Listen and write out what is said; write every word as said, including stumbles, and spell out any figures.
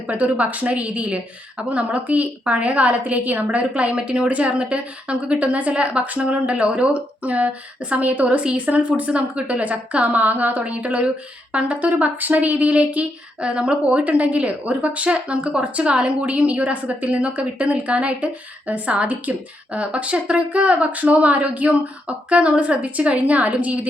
ഇപ്പോഴത്തെ ഒരു ഭക്ഷണ രീതിയിൽ. അപ്പോൾ നമ്മളൊക്കെ ഈ പഴയ കാലത്തിലേക്ക്, നമ്മുടെ ഒരു ക്ലൈമറ്റിനോട് ചേർന്നിട്ട് നമുക്ക് കിട്ടുന്ന ചില ഭക്ഷണങ്ങളുണ്ടല്ലോ, ഓരോ സമയത്ത് ഓരോ സീസണൽ ഫുഡ്സ് നമുക്ക് കിട്ടുമല്ലോ, ചക്ക, മാങ്ങ തുടങ്ങിയിട്ടുള്ളൊരു പണ്ടത്തെ ഒരു ഭക്ഷണ രീതിയിലേക്ക് നമ്മൾ പോയിട്ടുണ്ടെങ്കിൽ ഒരു പക്ഷെ നമുക്ക് കുറച്ച് കാലം കൂടിയും ഈ ഒരു അസുഖത്തിൽ നിന്നൊക്കെ വിട്ടു നിൽക്കാനായിട്ട് സാധിക്കും. പക്ഷെ എത്രയൊക്കെ ഭക്ഷണവും ആരോഗ്യവും ഒക്കെ നമ്മൾ ശ്രദ്ധിച്ചു കഴിഞ്ഞാലും ജീവിത.